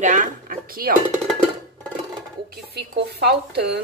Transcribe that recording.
Aqui, ó, o que ficou faltando.